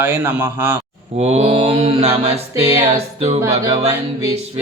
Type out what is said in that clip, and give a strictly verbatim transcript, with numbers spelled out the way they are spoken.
నమః. ఓం నమస్తే అస్తు భగవన్. విశ్వే.